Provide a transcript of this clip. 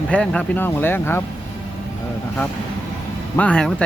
แพงครับพี่น้องมื้อแลงครับ เออนะครับ มาให้กำลังใจ